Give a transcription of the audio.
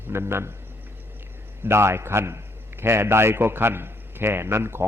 นั้นๆได้ขั้นแค่ใดก็ขั้นแค่นั้นของ